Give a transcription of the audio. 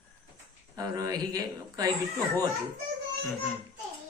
ಅವರು ಹೀಗೆ ಕೈ ಬಿಟ್ಟು ಹೋದರು. ಹ್ಮ್ ಹ್ಮ್.